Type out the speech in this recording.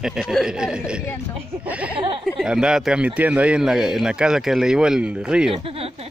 Andaba transmitiendo ahí en la casa que le llevó el río.